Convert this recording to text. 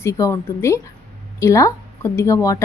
ఈజీగా ఉంటుంది. ఇలా కొద్దిగా వాటర్.